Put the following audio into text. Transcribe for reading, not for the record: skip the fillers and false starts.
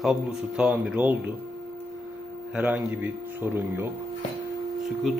Kablosu tamir oldu. Herhangi bir sorun yok. Scooter.